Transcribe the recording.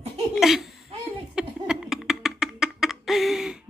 Hi, Alexa.